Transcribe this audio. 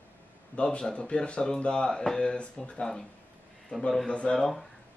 Dobrze, to pierwsza runda z punktami. To była runda 0.